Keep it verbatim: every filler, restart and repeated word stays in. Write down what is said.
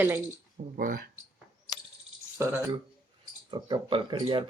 લઈ. વાહ, સરસ. તો કપલ ઘડિયાળ.